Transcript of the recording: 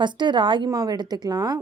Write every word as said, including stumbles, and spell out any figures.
First ragi மாவு எடுத்துக்கலாம்.